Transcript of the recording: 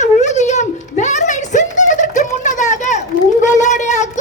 ஊதியம் வேர்வை சிந்துவதற்கு முன்னதாக உங்களுடைய.